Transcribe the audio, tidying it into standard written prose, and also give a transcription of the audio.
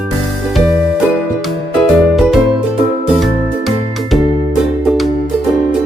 (no speech)